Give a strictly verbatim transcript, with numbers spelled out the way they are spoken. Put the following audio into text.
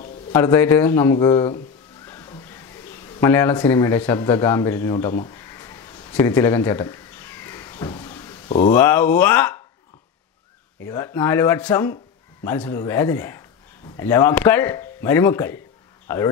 അടുത്തായിട്ട് നമുക്ക് മലയാള സിനിമയുടെ ശബ്ദ ഗാംഭീര്യത്തിനുടമ ശ്രീ തിലകൻ ചേട്ടൻ. ഉവ്വ ഉവ്വ. ഇരുപത്തിനാല് വർഷം മനസ്സിലൊരു വേദനയാണ്. എന്റെ മക്കൾ, മരുമക്കൾ. അവരുടെ.